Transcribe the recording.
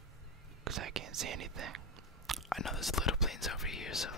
Because I can't see anything. I know there's little planes over here, so.